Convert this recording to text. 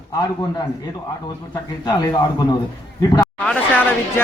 ఆడుకుంటాను, ఏదో ఆట వస్తువు చక్కగా ఇస్తే లేదు ఆడుకునేవారు. ఇప్పుడు పాఠశాల విద్య.